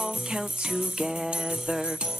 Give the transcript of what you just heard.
All count together.